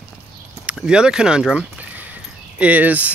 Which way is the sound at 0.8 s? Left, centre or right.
Centre.